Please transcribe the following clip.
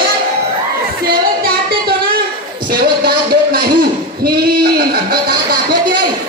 सेवक दात देतो ना. सेवक दात देत नाही. दात दाखवत नाही.